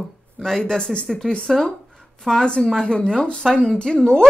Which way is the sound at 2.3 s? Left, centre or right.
Centre.